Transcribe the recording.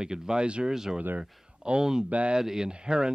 Advisors or their own bad inherent.